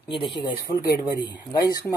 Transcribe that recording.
ये देखिए guys, full Cadbury है। गाइस इसको मैं।